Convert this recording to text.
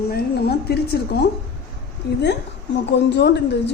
இந்த மாதிரி நம்ம திரிச்சிருக்கோம். இது நம்ம கொஞ்சோண்டு இந்த.